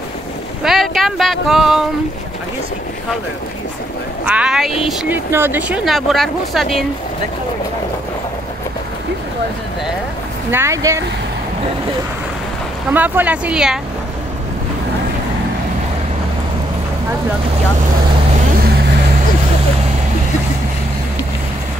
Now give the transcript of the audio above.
Welcome back home. I guess you can color music. Ai, slutt nå, du skjønner, hvor er husa din? The color yellow. People wasn't there. Nei, der. Kom og få Silje.